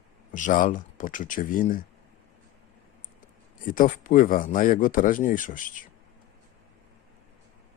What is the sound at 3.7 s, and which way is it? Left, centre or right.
Speech, left.